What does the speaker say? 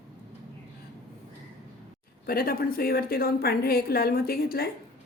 परत आपण सुईवरती 2 पांढरे एक लाल मोती घेतलाय.